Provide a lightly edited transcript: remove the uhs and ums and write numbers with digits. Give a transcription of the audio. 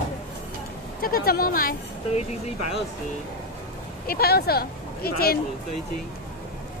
这个怎么买？这个一斤是120。 120一斤。这一斤。